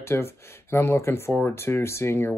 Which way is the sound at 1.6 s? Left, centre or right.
Left.